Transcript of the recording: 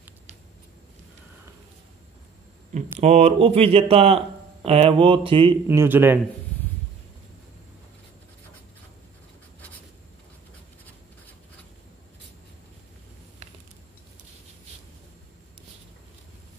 और उपविजेता है वो थी न्यूजीलैंड।